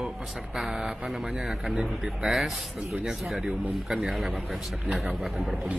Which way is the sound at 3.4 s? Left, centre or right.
Centre.